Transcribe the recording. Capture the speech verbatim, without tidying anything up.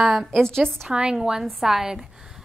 Um, is just tying one side.